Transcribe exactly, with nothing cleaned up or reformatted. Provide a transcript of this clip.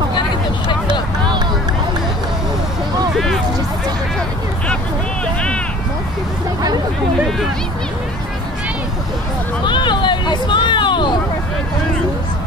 Gotta get them hyped up. Smile, ladies, smile.